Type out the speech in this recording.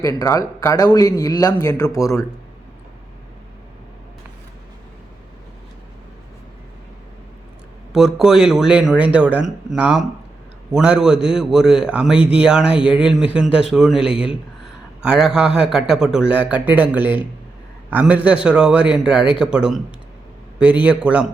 என்றால் கடவுளின் இல்லம் என்று பொருள். பொற்கோயில் உள்ளே நுழைந்தவுடன் நாம் உணர்வது ஒரு அமைதியான எழில் மிகுந்த சூழ்நிலையில் அழகாக கட்டப்பட்டுள்ள கட்டிடங்களில் அமிர்த சரோவர் என்று அழைக்கப்படும் பெரிய குளம்.